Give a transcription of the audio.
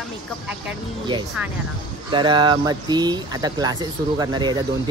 Makeup academy ठाण्याला. तर मग ती आता क्लासेस सुरू करणार आहे. येत्या 2-3.